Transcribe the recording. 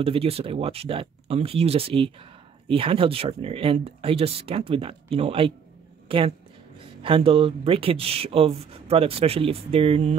The videos that I watched that he uses a handheld sharpener, and I just can't with that. You know, I can't handle breakage of products, especially if they're